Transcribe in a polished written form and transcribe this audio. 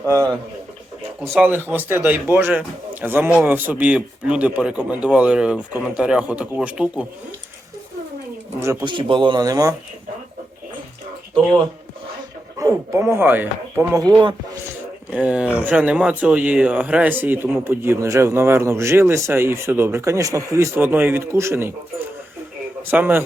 Кусали хвости, дай Боже. Замовив собі, люди порекомендували в коментарях отаку штуку. Вже почти балона нема. То, ну, помагає. Помогло. Вже нема цієї агресії і тому подібне. Вже, напевно, вжилися і все добре. Звісно, хвіст в одної відкушений. Саме